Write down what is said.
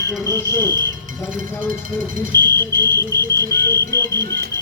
Ruszył. Za niecałe 40 sekund ruszy sektor drugi.